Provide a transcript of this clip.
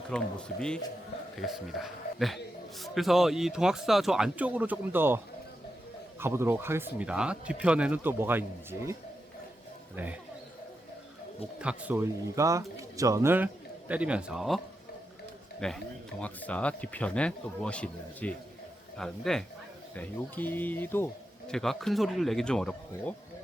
그런 모습이 되겠습니다. 네, 그래서 이 동학사 저 안쪽으로 조금 더 가보도록 하겠습니다. 뒤편에는 또 뭐가 있는지. 네, 목탁 소리가 깃전을 때리면서 네, 동학사 뒤편에 또 무엇이 있는지 하는데, 네, 여기도 제가 큰 소리를 내긴 좀 어렵고.